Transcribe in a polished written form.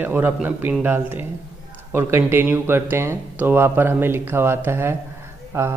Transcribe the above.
और अपना पिन डालते हैं और कंटिन्यू करते हैं तो वहाँ पर हमें लिखा हुआ आता है।